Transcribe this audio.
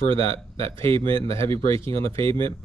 That pavement and the heavy braking on the pavement.